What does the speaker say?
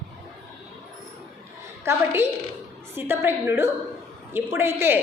కాబట్టి స్థితప్రజ్ఞుడు ఎప్పుడైతే